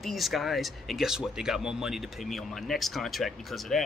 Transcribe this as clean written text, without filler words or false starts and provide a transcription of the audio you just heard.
These guys. And guess what? They got more money to pay me on my next contract because of that.